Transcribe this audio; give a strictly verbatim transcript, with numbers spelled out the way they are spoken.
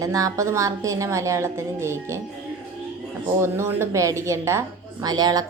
നാൽപ്പത് മാർക്ക് തന്നെ മലയാളത്തിനും ജയിക്കാൻ. അപ്പോൾ ഒന്നുകൊണ്ടും പേടിക്കണ്ട. മലയാള.